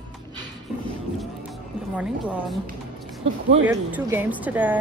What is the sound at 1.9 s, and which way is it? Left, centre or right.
Speech, centre.